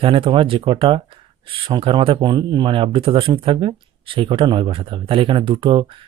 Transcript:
এখানে তোমার যে কটা সংখ্যার মাথায় মানে আবৃত দশমিক থাকবে সেই কটা 9 বসাতে হবে। তাহলে এখানে দুটো